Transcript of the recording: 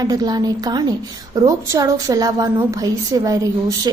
ઢગલાને કારણે રોગચાળો ફેલાવાનો ભય સેવાઈ રહ્યો છે.